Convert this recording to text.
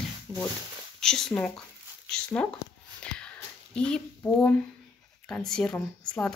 Вот, чеснок. Чеснок. И по консервам.